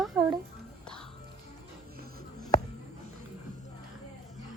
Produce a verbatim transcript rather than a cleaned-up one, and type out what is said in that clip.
അവിടെ.